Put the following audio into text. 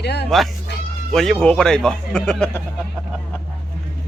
เด้อ ไว้วัน26บ่ได้บ่